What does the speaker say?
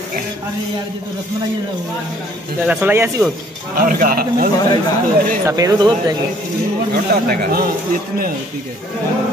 अरे यार ये तो रसमलाई जैसा हो गया। रसमलाई ऐसी होती और का सफेद तो होता है। हाँ इतने ठीक है।